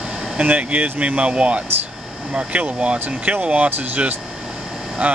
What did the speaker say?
And that gives me my watts, my kilowatts. And kilowatts is just